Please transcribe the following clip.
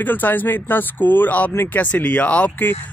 Political science में इतना score आपने कैसे लिया? आपके